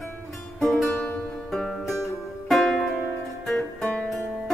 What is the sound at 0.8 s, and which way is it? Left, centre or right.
Music, left.